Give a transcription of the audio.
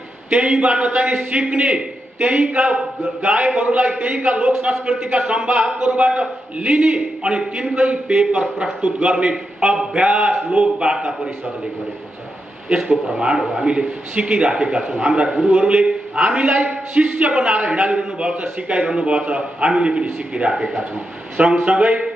त्यहीँबाट चाहिँ सिक्ने, त्यहीँका गायकहरूलाई त्यहीँका लोक संस्कृतिका संवाहकहरूबाट लिने अनि तिनकै पेपर प्रस्तुत गर्ने अभ्यास लोकवार्ता परिषदले गरेको छ। यसको प्रमाण हो, हामीले सिकिराखेका छौँ। हाम्रा गुरुहरूले हामीलाई शिष्य बनाएर हिँडालिरहनु भएको छ, सिकाइरहनु भएको छ, हामीले पनि सिकिराखेका छौँ। सँगसँगै।